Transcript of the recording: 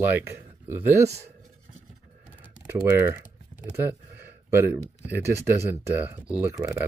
Like this, to where it's that, but it just doesn't look right. I